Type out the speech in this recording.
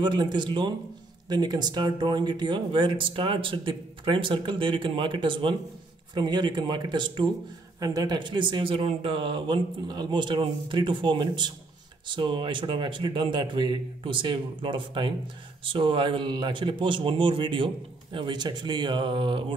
Length is long, then you can start drawing it here. Where it starts at the prime circle, there you can mark it as 1. From here you can mark it as 2, and that actually saves around almost around 3 to 4 minutes. So I should have actually done that way to save a lot of time. So I will actually post one more video which actually would